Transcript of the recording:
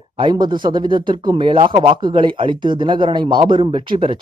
50% மேலாக வாக்குகளை அளித்து தினகரனை மாபெரும் வெற்றி பெறச்.